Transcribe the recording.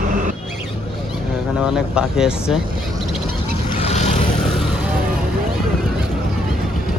এখানে অনেক পাখি এসছে।